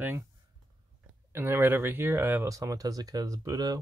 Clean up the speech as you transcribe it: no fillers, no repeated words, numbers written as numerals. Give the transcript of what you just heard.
And then right over here, I have Osamu Tezuka's Buddha.